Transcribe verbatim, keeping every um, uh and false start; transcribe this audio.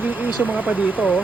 Issue mga pa dito.